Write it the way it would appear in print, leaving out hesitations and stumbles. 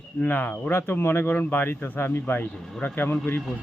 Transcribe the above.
না, ওরা তো মনে করেন বাড়িতে আছে, আমি বাইরে, ওরা কেমন করি।